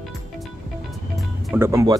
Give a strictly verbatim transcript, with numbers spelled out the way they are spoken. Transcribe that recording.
Untuk pembuatan